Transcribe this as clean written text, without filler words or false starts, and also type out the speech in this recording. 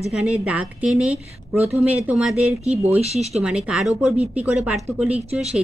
মাঝখানে দাগ টেনে প্রথমে তোমাদের কি বৈশিষ্ট্য, মানে কার ওপর ভিত্তি করে পার্থক্য লিখছো।